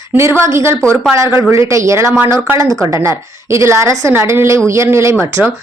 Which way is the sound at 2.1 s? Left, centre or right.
Right.